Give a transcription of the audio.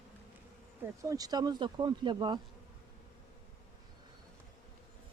Evet, son çıtamız da komple bal.